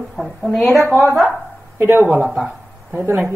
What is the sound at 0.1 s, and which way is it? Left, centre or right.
Speech, centre.